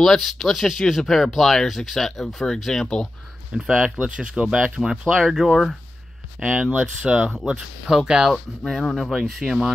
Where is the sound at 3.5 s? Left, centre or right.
Centre.